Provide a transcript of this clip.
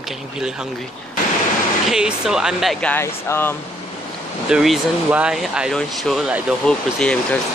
Getting really hungry. Okay, so I'm back, guys. The reason why I don't show like the whole procedure because